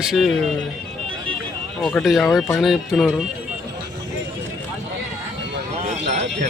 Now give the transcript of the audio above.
1.50 పైన చెప్తున్నారు.